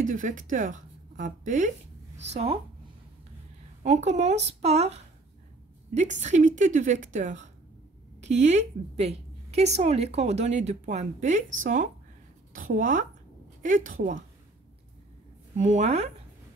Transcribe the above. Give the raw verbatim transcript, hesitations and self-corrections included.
De vecteur A B sont, on commence par l'extrémité du vecteur qui est B. Quelles sont les coordonnées du point B? Sont trois et trois. Moins.